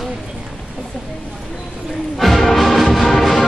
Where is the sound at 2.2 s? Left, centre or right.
Centre.